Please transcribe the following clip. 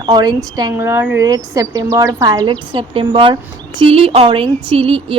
Orange Tangler, red September, violet September, chilli orange, chilli.